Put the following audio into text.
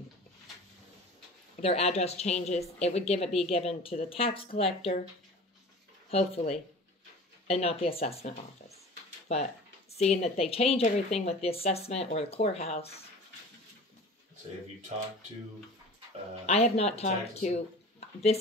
Their address changes, it would be given to the tax collector, hopefully, and not the assessment office. But seeing that they change everything with the assessment or the courthouse, Say, have you talked to, I have not talked to, this.